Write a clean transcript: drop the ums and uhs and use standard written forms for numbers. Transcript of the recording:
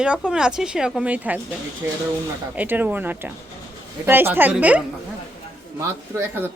যেরকম আছে সেরকমই থাকবে। এটার ওড়নাটা। এটার ওড়নাটা। প্রাইস থাকবে? হ্যাঁ, মাত্র 1000।